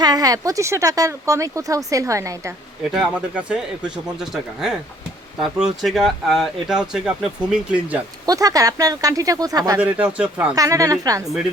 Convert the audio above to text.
হ্যাঁ হ্যাঁ, 2500 টাকার কমে কোথাও সেল হয় না এটা। এটা আমাদের কাছে 2150 টাকা। হ্যাঁ, তারপর হচ্ছে এটা হচ্ছে আপনার ফোমিং ক্লিনজার। কোথাকার আপনার কান্ট্রিটা কোথাকার? আমাদের এটা হচ্ছে ফ্রান্স। কানাডা না ফ্রান্স? মেড।